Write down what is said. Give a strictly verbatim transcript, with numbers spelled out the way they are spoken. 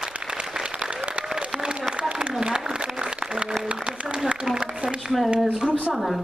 Słuchajcie, ostatni numer to jest y, piosenka, którą napisaliśmy z Grubsonem.